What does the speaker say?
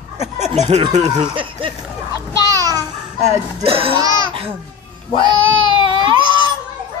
What?